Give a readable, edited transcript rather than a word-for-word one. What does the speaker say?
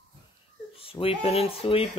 Sweeping and sweeping.